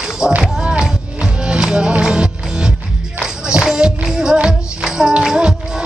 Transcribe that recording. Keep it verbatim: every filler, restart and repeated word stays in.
While I be gone. Save us time.